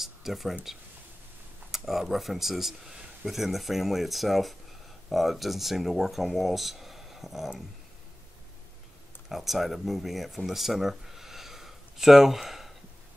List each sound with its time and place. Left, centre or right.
0.0 s speech: centre
1.7 s speech: centre
9.3 s speech: centre